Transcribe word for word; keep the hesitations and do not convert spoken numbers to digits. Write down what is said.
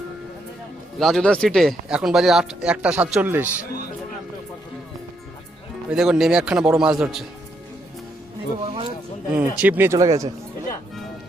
রাজুদার সিটে এখন বাজে আট একটা সাতচল্লিশ। ওই দেখুন, নেমে একখানা বড় মাছ ধরছে। হুম, ছিপ নিয়ে চলে গেছে।